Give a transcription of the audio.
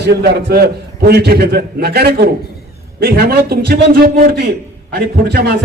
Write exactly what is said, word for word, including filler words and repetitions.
तहसीलदारचं, police स्टेशनचं नका रे करू. मी ह्यामुळे तुमची पण झोप मोडती आणि पुढच्या माणसा.